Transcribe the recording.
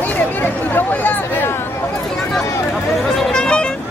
Mire, mire, y yo voy a... ¿Cómo se llama?